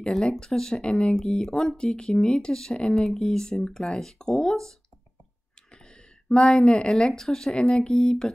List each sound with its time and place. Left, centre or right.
0.0 s speech: centre
5.7 s a sound: centre
6.9 s speech: centre